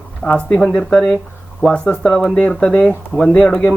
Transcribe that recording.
ಆಸ್ತಿ ಹೊಂದಿರ್ತಾರೆ, ವಾಸಸ್ಥಳ ಒಂದೇ ಇರ್ತದೆ, ಒಂದೇ ಅಡುಗೆ.